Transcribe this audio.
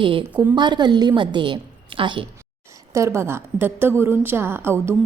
हे कुंभार गल्लीमध्ये आहे. तर बघा, दत्तगुरूंच्या.